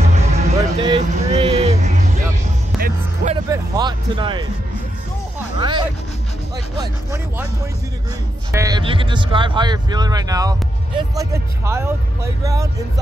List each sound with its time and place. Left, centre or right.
0.0 s music: right
3.4 s vehicle: centre
5.6 s music: centre
6.8 s speech: centre
8.5 s speech: centre